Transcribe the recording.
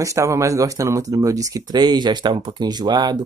Não estava mais gostando muito do meu Disc 3, já estava um pouquinho enjoado.